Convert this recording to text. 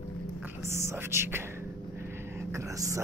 Красавчик. Красавчик.